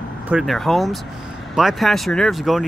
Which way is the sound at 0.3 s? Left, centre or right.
Centre.